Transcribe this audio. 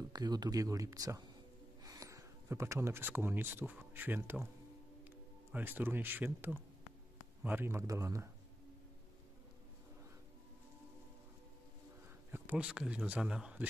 22 lipca. Wypaczone przez komunistów święto, ale jest to również święto Marii Magdaleny. Jak Polska jest związana ze